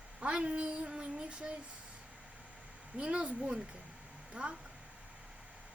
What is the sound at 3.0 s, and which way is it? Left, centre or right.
Speech, right.